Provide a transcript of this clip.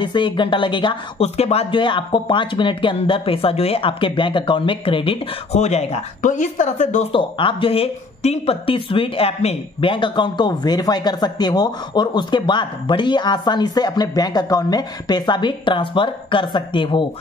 से 1 घंटा लगेगा। उसके बाद जो है आपको 5 मिनट के अंदर पैसा जो है आपके बैंक अकाउंट में क्रेडिट हो जाएगा। तो इस तरह से दोस्तों आप जो है तीन पत्ती स्वीट ऐप में बैंक अकाउंट को वेरीफाई कर सकते हो और उसके बाद बड़ी आसानी से अपने बैंक अकाउंट में पैसा भी ट्रांसफर कर सकते हो।